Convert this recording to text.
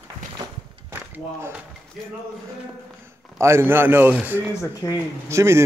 Wow. I did not know this. It is a cave. Jimmy didn't.